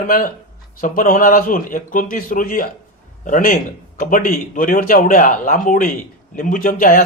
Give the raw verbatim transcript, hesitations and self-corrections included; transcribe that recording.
दरम्यान संपन्न होणार असून एकोणतीस रोजी रनिंग, कबड्डी, दोरीवरच्या उड्या, लांब उडी, लिंबू चमचा या.